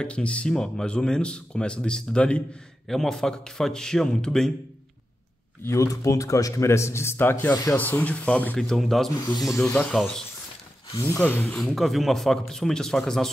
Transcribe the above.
Aqui em cima, ó, mais ou menos, começa a descida dali. É uma faca que fatia muito bem. E outro ponto que eu acho que merece destaque é a afiação de fábrica, então, dos modelos da Caos. Eu nunca vi uma faca, principalmente as facas.